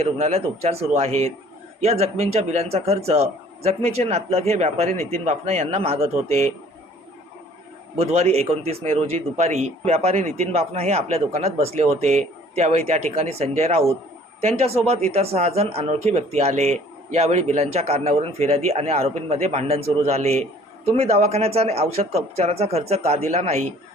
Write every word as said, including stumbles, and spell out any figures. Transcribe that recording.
रुग्णालयात उपचार सुरू आहेत. या जखमींच्या बिलांचा खर्च जखमीचे नातलग हे व्यापारी नितीन बाफना यांना मागत होते. बुधवारी एकोणतीस मे रोजी दुपारी व्यापारी नितीन बाफना हे आपल्या दुकानात बसले होते. त्यावेळी त्या ठिकाणी संजय राऊत त्यांच्यासोबत इतर सहा जण अनोळखी व्यक्ती आले. यावेळी बिलांच्या कारणावरून फिर्यादी आणि आरोपींमध्ये भांडण सुरू झाले. तुम्ही दवाखान्याचा आणि औषध उपचाराचा खर्च का दिला नाही?